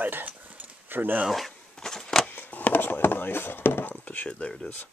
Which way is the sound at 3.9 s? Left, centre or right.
Left.